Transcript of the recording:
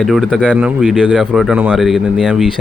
പിടുത്തക്കാരനും വീഡിയോഗ്രാഫറുമായിട്ടാണ് മാറിയിരിക്കുന്നത്. ഇന്ന് ഞാൻ.